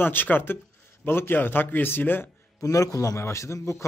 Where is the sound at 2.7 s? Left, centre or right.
Left.